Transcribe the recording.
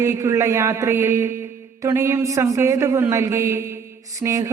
ലേക്കുള്ള യാത്രയിൽ തുണയും സങ്കേതവും നൽകി സ്നേഹ.